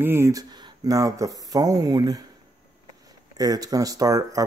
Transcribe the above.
Needs. Now the phone, it's going to start.